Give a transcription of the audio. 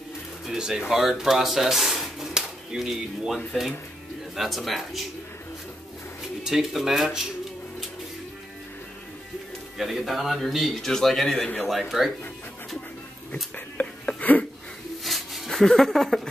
It is a hard process. You need one thing, and that's a match. You take the match, you got to get down on your knees, just like anything you like, right?